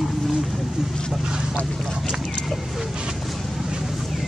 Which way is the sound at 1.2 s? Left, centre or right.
Right.